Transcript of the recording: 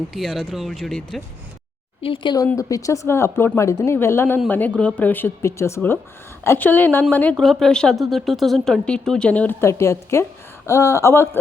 Aunty ಯಾರಾದರೂ ಅವ್ರ ಜೋಡಿ ಇದ್ದರೆ. ಇಲ್ಲಿ ಕೆಲವೊಂದು ಪಿಕ್ಚರ್ಸ್ಗಳನ್ನ ಅಪ್ಲೋಡ್ ಮಾಡಿದ್ದೀನಿ. ಇವೆಲ್ಲ ನನ್ನ ಮನೆ ಗೃಹ ಪ್ರವೇಶದ ಪಿಕ್ಚರ್ಸ್ಗಳು. ಆ್ಯಕ್ಚುಲಿ ನನ್ನ ಮನೆ ಗೃಹ ಪ್ರವೇಶ ಆದದ್ದು 2022 ಜನವರಿ 30ಕ್ಕೆ. ಅವಾಗ.